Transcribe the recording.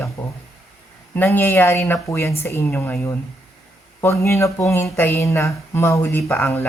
Ako. Nangyayari na po yan sa inyo ngayon. Huwag niyo na pong hintayin na mahuli pa ang